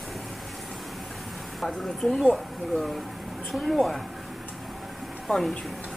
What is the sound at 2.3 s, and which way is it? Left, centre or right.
Speech, centre.